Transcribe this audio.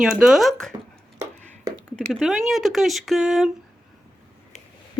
Oynuyorduk. Gıdı gıdı oynuyorduk aşkım.